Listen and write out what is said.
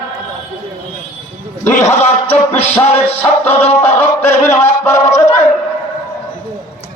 2024 সালের ছাত্র জনতার রক্তের বিনিময়ে আপনারা বসেছেন।